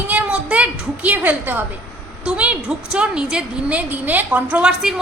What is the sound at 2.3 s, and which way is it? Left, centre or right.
A woman's voice, centre.